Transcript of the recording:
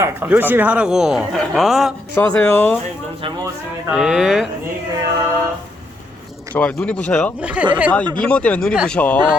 열심히 하라고. 어? 수고하세요. 사장님 너무 잘 먹었습니다. 예. 안녕히 계세요. 좋아요. 눈이 부셔요? 아, 이 미모 때문에 눈이 부셔.